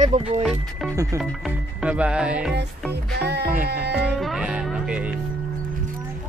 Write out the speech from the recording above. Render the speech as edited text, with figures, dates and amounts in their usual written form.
Bye, Buboy. Bye-bye. Rusty, bye. Ayan, okay.